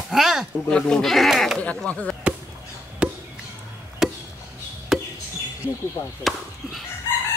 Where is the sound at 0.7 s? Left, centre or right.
Centre.